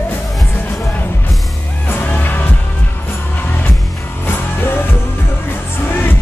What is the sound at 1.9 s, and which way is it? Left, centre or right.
Music, left.